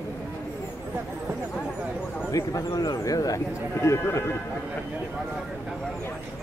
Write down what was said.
Oye, ¿qué pasa con la rueda?